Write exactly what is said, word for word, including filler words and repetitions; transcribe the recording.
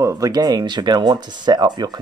The games, you're going to want to set up your